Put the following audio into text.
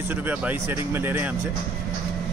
रुपया भाई शेयरिंग में ले रहे हैं हमसे।